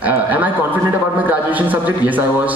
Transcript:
Am I confident about my graduation subject? Yes, I was.